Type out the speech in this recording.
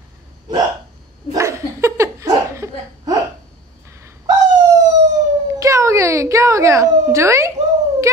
क्या हो गया ये? क्या हो गया जोई? क्या?